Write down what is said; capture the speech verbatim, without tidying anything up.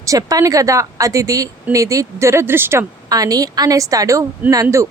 చెప్పాను కదా అతిథి నీది దురదృష్టం అని అనేస్తాడు నందు.